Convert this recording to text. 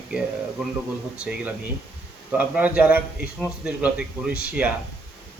গণ্ডগোল হচ্ছে এগুলা নিয়ে। তো আপনারা যারা এই সমস্ত দেশগুলোতে ক্রোয়েশিয়া,